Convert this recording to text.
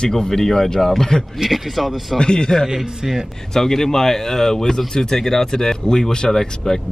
Single video I drop. Yeah, because all the songs. Yeah. Yeah, see it. So I'm getting my wisdom tooth taken out today. Lee, what should I expect?